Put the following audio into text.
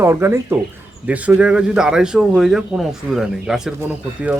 Organic তো 150 জায়গায় যদি 250 হয়ে যায় কোনো অসুবিধা নেই, গাছের কোনো ক্ষতি হবে।